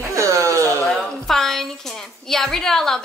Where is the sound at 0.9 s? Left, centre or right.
Centre.